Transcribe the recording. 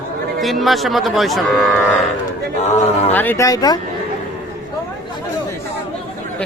3 মাসের মতো বয়স হবে। আর এটা এটা?